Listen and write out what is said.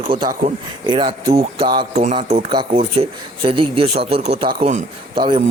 থাকুন। এরা তুক তাক টোনা টোটকা করছে, সেদিক দিয়ে সতর্ক থাকুন। তবে।